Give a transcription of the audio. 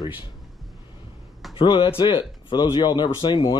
So really, that's it. For those of y'all never seen one.